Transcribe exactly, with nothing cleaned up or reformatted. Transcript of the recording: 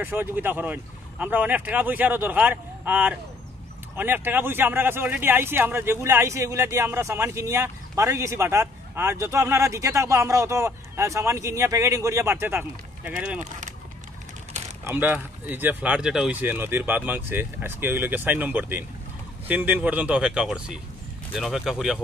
সহযোগিতা করেন। আমরা অনেক টাকা পয়সারও দরকার, আর অনেক টাকা পয়সা আমরা কাছে অলরেডি আইছে। আমরা যেগুলা আইছে এগুলা দিয়ে আমরা সামান কিনিয়া বারোই গেছি বাটাত। আর যত আপনারা দিতে থাকবো, আমরা অত সামান কিনিয়া প্যাকেটিং করিয়া বাড়তে থাকবো। আমরা এই যে ফ্লাড যেটা হয়েছে, নদীর বাঁধ ভাঙছে, আজকে হইল গিয়ে চার নম্বর দিন। তিন দিন পর্যন্ত অপেক্ষা করছি, যেন অপেক্ষা করিয়া।